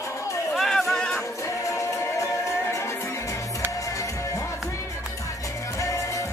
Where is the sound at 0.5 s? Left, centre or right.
Centre.